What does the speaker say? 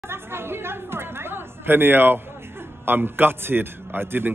Peniel, I'm gutted I didn't.